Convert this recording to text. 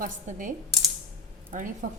असतं ते आणि फक्त.